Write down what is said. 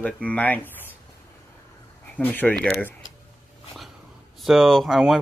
Look nice. Let me show you guys. So I went